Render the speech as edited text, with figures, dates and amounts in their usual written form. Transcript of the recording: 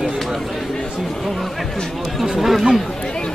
No se fueron nunca.